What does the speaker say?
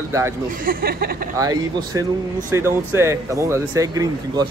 Meu filho. Aí você não sei de onde você é, tá bom? Às vezes você é gringo que gosta.